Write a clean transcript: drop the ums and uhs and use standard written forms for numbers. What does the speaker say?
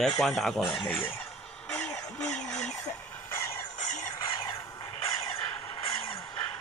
第一關打過啦，未完。都要石。